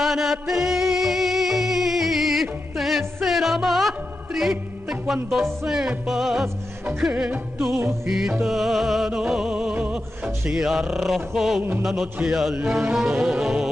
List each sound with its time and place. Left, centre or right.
0.0 s music: centre
5.7 s mantra: centre
7.0 s music: centre
8.4 s music: centre
9.8 s music: right
10.5 s mantra: centre
12.5 s music: centre